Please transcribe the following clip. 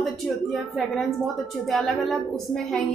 बहुत अच्छी होती है, फ्रेगरेंस बहुत अच्छी होती है, अलग अलग उसमें है।